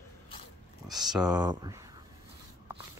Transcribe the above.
What's up?